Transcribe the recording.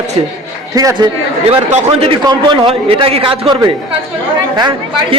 ঠিক আছে। এবার তখন যদি কম্পন হয়, এটা কি কাজ করবে? হ্যাঁ। কি?